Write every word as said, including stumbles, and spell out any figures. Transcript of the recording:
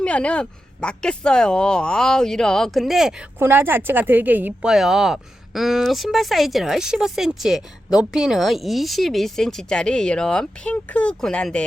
면은 맞겠어요. 아, 이런. 근데 군화 자체가 되게 이뻐요. 음, 신발 사이즈는 십오 센티미터, 높이는 이십일 센티미터짜리 이런 핑크 군화인데.